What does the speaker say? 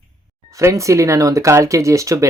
Friends, ಇಲ್ಲಿ ನಾನು ಒಂದು 1/4 ಕೆಜಿಯಷ್ಟು.